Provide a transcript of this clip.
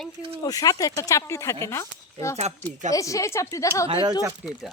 ওর সাথে একটা চাপটি থাকে না? এই চাপটি, এই সেই চাপটি দেখাও তো একটু। ভাইরাল চাপটি এটা।